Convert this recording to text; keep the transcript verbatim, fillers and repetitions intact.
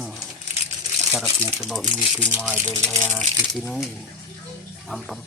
Sarap yung sabaw higupin, mga idol. Ayan ang sisinoy. Ang.